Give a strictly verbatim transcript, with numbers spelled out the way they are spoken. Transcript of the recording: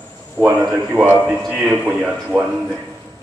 Huwa anatakiwa apitie kwenye hatua nne.